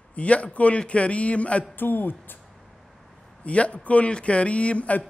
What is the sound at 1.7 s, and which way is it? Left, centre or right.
Speech, left.